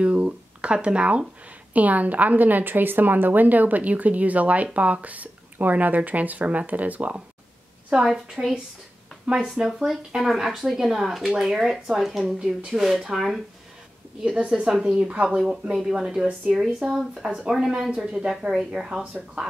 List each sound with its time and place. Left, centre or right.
0.0 s a woman's voice: right
8.1 s speech: centre
9.2 s speech: centre
14.2 s speech: centre